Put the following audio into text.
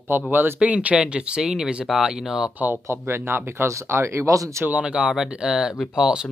Pogba. Well, there's been change of sceneries about, you know, Paul Pogba and that, because it wasn't too long ago I read reports from